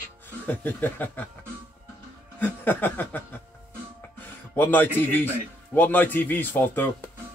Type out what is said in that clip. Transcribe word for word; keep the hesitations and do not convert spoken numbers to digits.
Yeah. Wasn't I T V's, wasn't I T V's fault though.